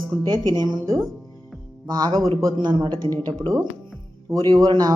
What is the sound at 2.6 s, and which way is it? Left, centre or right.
Speech, right.